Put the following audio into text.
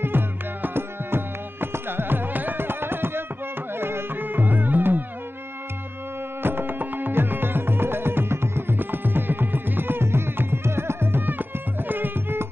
(no speech)